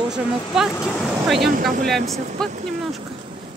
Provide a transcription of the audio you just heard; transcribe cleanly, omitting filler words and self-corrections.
Уже мы в парке. Пойдем прогуляемся в парк немножко.